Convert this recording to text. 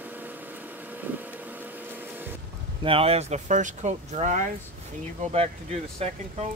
Now, as the first coat dries and you go back to do the second coat,